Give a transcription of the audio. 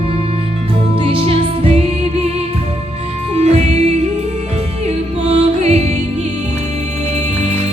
Бути щасливі ми повинні.